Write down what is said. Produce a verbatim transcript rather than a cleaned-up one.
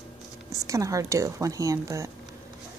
It's kinda hard to do it with one hand, but.